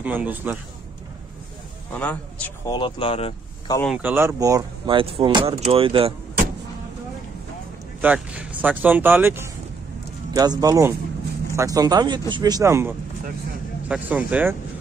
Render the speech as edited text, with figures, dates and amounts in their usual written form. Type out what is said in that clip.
Do'stlar. Mana ichki holatlari, kolonkalar bor, magnitofonlar joyida. Tak, 80 talik gaz ballon. 80 tami, 75 tami bu? 80 ta.